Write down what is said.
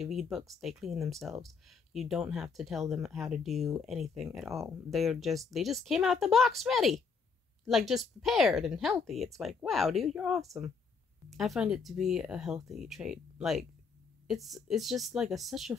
Read books, they clean themselves. You don't have to tell them how to do anything at all. They just came out the box ready. Like, just prepared and healthy. It's like, wow, dude, you're awesome. I find it to be a healthy trait. Like, it's just like such a